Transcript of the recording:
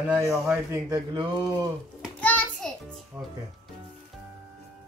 Now you're hiding the glue. Got it. Okay.